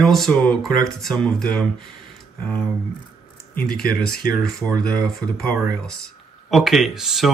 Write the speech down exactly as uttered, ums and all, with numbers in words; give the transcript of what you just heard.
I also corrected some of the um, indicators here for the for the power rails. Okay, so.